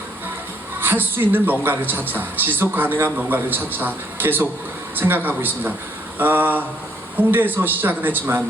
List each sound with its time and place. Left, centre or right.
0.8 s a man's voice: right